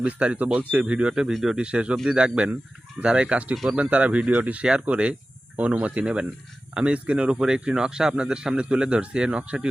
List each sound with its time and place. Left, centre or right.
0.0 s a man's voice: right
1.3 s speech: centre
1.5 s a man's voice: right
4.2 s a man's voice: centre